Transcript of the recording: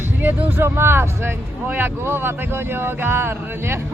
Niedużo marzeń, twoja głowa tego nie ogarnie.